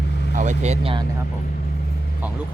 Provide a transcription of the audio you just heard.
เอาไว้ test งานนะครับผม ของลูก